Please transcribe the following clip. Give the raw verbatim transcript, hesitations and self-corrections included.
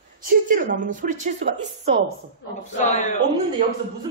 실제로 나무는 소리칠 수가 있어, 없어? 없어요. 없는데 여기서 무슨